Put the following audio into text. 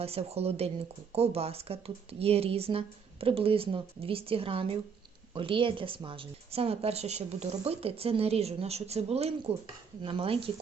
В холодильнику ковбаска тут є різна, приблизно 200 грамів, олія для смаження. Саме перше, що буду робити, це наріжу нашу цибулинку на маленькі.